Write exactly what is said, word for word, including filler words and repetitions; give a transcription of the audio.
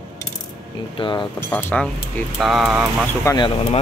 Ini udah terpasang, kita masukkan ya teman-teman.